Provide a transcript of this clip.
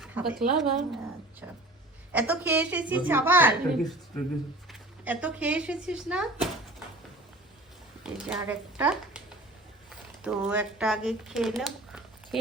Baklava. আচ্ছা, এত খেয়ে এসেছিস আবার? Turkish. এত খেয়ে এসেছিস না? এই যে আরেকটা, তো একটা আগে খেয়ে নাও।